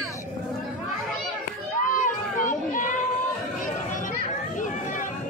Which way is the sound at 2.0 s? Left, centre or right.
Left.